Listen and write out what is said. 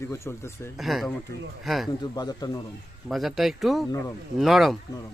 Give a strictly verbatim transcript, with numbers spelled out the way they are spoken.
চলতেছে মোটামুটি, হ্যাঁ। কিন্তু বাজারটা নরম। বাজারটা একটু নরম। নরম। নরম।